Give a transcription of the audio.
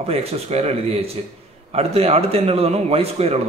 அப்போ X square எழுதியாச்சு. அடுத்து என்ன எழுதணும்? ஒய் ஸ்கொயர் எழுதணும்.